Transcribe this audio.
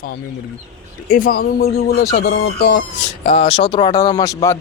Fermi মুরগি। এই Fermi মুরগিগুলো সাধারণত 17-18 মাস বা।